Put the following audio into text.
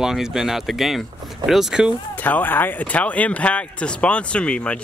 Long he's been out the game. But it was cool. Tell Impact to sponsor me, my.